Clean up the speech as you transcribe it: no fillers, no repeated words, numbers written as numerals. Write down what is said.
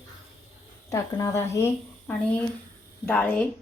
टाकणार आहे आणि डाळे.